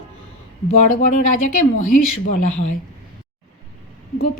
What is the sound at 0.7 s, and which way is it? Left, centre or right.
Speech, left.